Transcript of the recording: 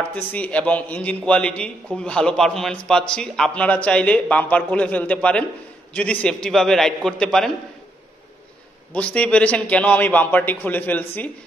পারতেছি এবং engine quality খুবই ভালো পারফরমেন্স পাচ্ছি। আপনারা চাইলে বাম্পার খুলে ফেলতে পারেন যদি সেফটিভাবে রাইড করতে পারেন। বুঝতেই পেরেছেন কেন আমি বাম্পারটি খুলে ফেলছি।